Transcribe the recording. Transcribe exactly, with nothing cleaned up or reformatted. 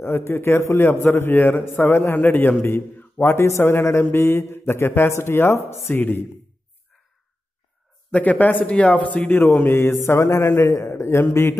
Uh, carefully observe here, seven hundred M B. What is seven hundred M B? The capacity of C D. The capacity of C D ROM is seven hundred M B.